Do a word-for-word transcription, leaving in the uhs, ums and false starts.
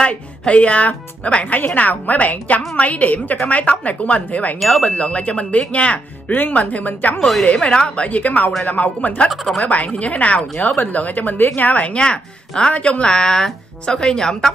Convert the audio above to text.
Thì à, mấy bạn thấy như thế nào? Mấy bạn chấm mấy điểm cho cái mái tóc này của mình thì các bạn nhớ bình luận lại cho mình biết nha. Riêng mình thì mình chấm mười điểm rồi đó, bởi vì cái màu này là màu của mình thích. Còn mấy bạn thì như thế nào? Nhớ bình luận lại cho mình biết nha các bạn nha. Đó, nói chung là sau khi nhuộm tóc.